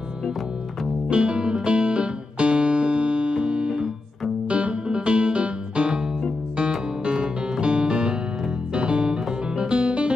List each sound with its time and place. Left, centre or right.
1.1 s music: right
7.6 s music: right